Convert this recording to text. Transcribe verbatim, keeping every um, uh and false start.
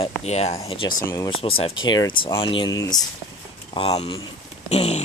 Yeah, it just, I mean, we're supposed to have carrots, onions, um,